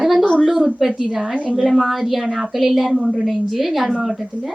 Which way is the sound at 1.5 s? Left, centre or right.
Centre.